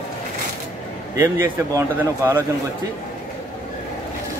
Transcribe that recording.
ఏం చేస్తే బాగుంటుందని ఒక ఆలోచనకు వచ్చి.